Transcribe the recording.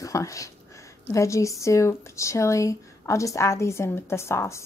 Squash, veggie soup, chili. I'll just add these in with the sauce.